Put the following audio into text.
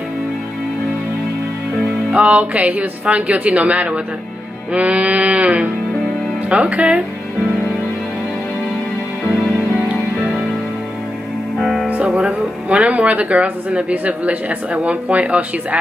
Oh, okay, he was found guilty no matter what the... Okay. So one or more of the girls is in an abusive relationship at one point. Oh, she's